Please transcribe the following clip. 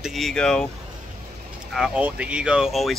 The ego. The ego always.